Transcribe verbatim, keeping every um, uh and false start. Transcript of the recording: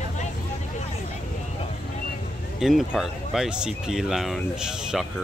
In the park by C P Lounge Soccer.